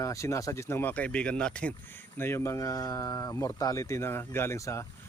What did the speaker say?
Sinasuggest ng mga kaibigan natin na yung mga mortality na galing sa